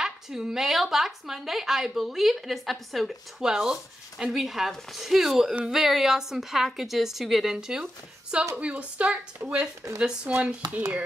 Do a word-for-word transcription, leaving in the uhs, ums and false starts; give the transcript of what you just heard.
Back to Mailbox Monday. I believe it is episode twelve, and we have two very awesome packages to get into. So we will start with this one here.